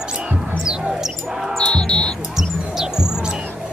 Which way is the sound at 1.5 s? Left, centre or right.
Centre.